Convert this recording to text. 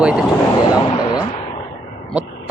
అయితే చూడండి ఎలా ఉండవో. మొత్తం.